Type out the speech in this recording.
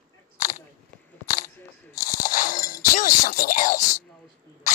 Expedite the process of Choose something else.